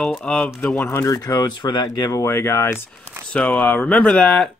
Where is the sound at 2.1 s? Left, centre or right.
Left.